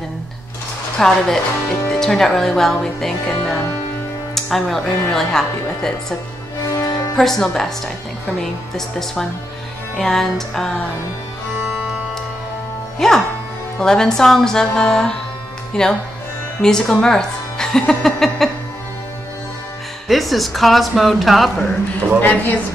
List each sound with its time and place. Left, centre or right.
0.9 s a woman's voice: centre
7.2 s a woman's voice: centre
13.0 s a woman's voice: centre
20.1 s speech: centre
22.2 s a woman's voice: left